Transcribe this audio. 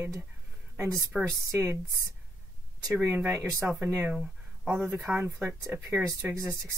And disperse seeds to reinvent yourself anew. Although the conflict appears to exist.